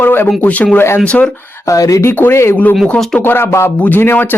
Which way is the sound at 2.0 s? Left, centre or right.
Left.